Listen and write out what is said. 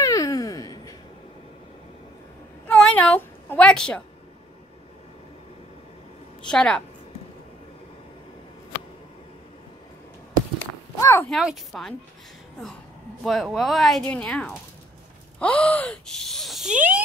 Oh, I know. Alexa. Shut up. Wow, that was fun. What will I do now? Oh, she!